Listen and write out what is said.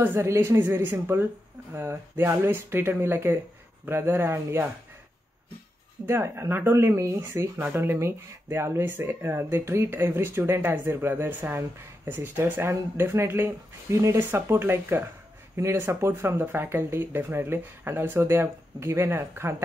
The relation is very simple. They always treated me like a brother, and yeah, not only me, see, not only me, they always they treat every student as their brothers and sisters. And definitely you need a support, like you need a support from the faculty, definitely. And also they have given a contact.